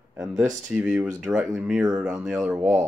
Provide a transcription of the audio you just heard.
And this TV was directly mirrored on the other wall.